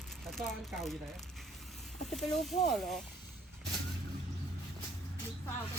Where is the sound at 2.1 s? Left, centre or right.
Centre.